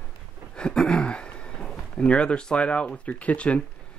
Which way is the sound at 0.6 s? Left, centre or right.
Centre.